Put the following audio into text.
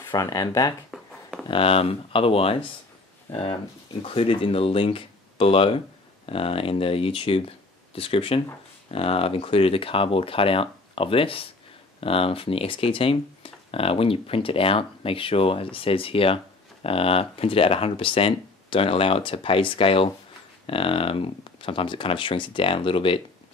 Front and back. Otherwise, included in the link below in the YouTube description, I've included a cardboard cutout of this from the Xkey team. When you print it out, make sure, as it says here, print it out 100%. Don't allow it to page scale. Sometimes it kind of shrinks it down a little bit.